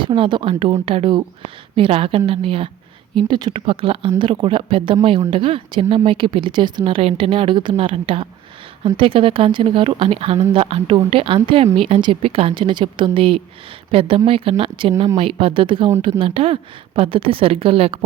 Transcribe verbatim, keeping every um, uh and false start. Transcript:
విశ్వనాథం అంటూ ఉంటాడు. మీరు ఆగండి అన్నయ్య, ఇంటి చుట్టుపక్కల అందరూ కూడా పెద్దమ్మాయి ఉండగా చిన్నమ్మాయికి పెళ్లి చేస్తున్నారా ఏంటని అడుగుతున్నారంట, అంతే కదా కాంచన గారు అని ఆనంద అంటూ ఉంటే అంతే అమ్మి అని చెప్పి కాంచన చెప్తుంది. పెద్దమ్మాయి కన్నా చిన్నమ్మాయి పద్ధతిగా ఉంటుందంట, పద్ధతి సరిగ్గా లేకపో.